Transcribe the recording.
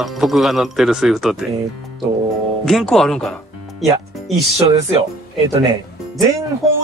僕が乗ってるスイフトって。現行あるんかな？いや、一緒ですよ。全方